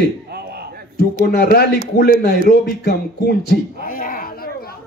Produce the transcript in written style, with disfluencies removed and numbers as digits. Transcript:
Tuko na rally kule Nairobi Kamkunji.